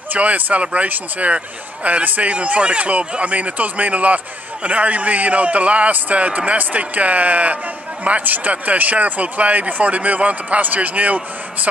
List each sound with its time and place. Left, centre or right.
0.1 s a man's voice: right
0.8 s speech: right
1.3 s a man's voice: right
8.5 s speech: right